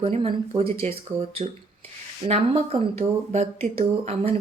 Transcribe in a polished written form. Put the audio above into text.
మనం పూజ చేసుకోవచ్చు. నమ్మకంతో భక్తితో అమ్మని.